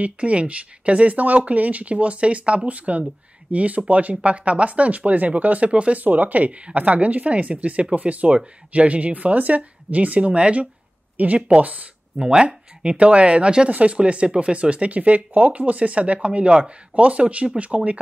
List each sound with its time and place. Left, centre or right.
0.0 s speech: right
5.9 s speech: right
11.1 s speech: right
13.7 s speech: right
13.9 s speech: right